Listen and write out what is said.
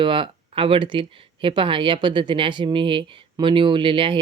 आवडतील. हे पहा, या पद्धतीने असे मी हे मणी ओवलेले आहेत.